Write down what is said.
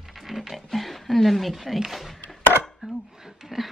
Ang lamig, guys. Oh.